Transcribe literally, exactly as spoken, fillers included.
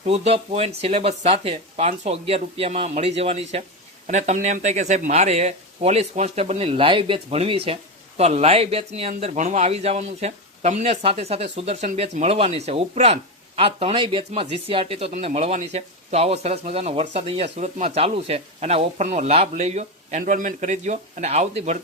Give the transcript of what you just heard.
To the point syllabus સાથે પાંચસો અગિયાર રૂપિયામાં મળી જવાની છે. અને તમને એમ થાય કે સાહેબ, મારે પોલીસ કોન્સ્ટેબલની લાઈવ બેચ ભણવી છે, તો આ લાઈવ બેચની અંદર ભણવા આવી જવાનું છે. તમને સાથે સાથે સુદર્શન બેચ મળવાની છે. ઉપરાંત આ ત્રણેય બેચમાં જીસીઈઆરટી તો તમને મળવાની છે. તો આવો સરસ મજાનો વરસાદ અહીંયા સુરતમાં ચાલુ છે અને આ ઓફરનો લાભ લઈ લો, એનરોલમેન્ટ કરી દો અને આવતી ભરતી.